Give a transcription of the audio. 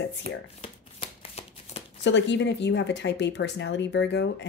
Here. So like, even if you have a type A personality, Virgo,